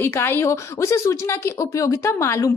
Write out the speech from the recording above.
इकाई हो, उसे सूचना की उपयोगिता मालूम।